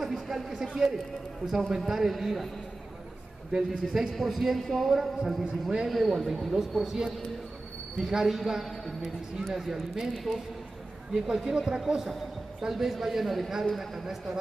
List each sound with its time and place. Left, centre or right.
0.0 s a man's voice: centre
3.5 s speech: centre
4.1 s a man's voice: centre
4.9 s speech: centre
5.9 s a man's voice: centre
8.8 s a man's voice: centre
9.5 s a man's voice: centre
11.2 s a man's voice: centre